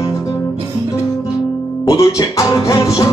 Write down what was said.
Budujcie arkę.